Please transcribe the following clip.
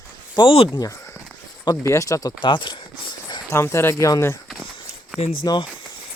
Południa. Od Bieszczad, od Tatr, tamte regiony. Więc no.